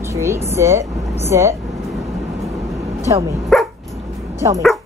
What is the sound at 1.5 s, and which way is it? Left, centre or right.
Vehicle, centre.